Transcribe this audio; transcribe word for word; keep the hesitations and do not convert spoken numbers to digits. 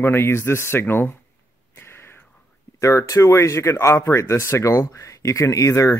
I'm going to use this signal. There are two ways you can operate this signal. You can either